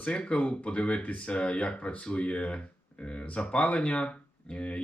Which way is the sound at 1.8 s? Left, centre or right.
Left.